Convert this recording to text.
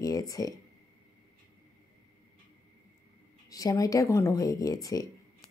গিয়েছে, সেমাইটা ঘন হয়ে গিয়েছে।